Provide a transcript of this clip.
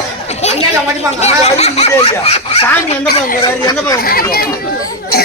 அங்கே உடைப்பாங்க. அறிவு இல்லையா? சாமி எந்த பக்கம் போறாரு, எந்த பக்கம் போறாரு?